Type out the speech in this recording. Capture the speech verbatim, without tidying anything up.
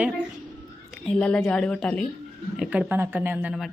ఇళ్ళల్లో జాడి కొట్టాలి. ఎక్కడ పని అక్కడనే ఉందన్నమాట.